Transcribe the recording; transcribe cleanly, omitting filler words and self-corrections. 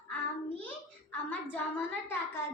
আমি আমার জমানো টাকা।